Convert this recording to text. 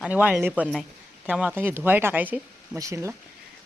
आणि वाळले पण नाही. त्यामुळे आता हे धुवाय टाकायचे मशीनला.